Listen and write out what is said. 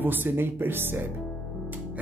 Você nem percebe.